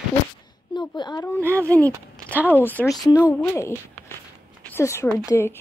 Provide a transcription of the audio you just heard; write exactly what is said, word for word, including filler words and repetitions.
No, but I don't have any towels. There's no way. This is ridiculous.